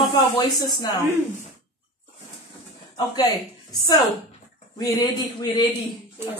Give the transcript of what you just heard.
Up our voices now. Okay, so we ready, we ready.